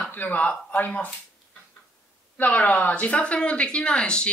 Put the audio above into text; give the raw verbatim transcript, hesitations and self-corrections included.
っていうのがあります。だから自殺もできないし。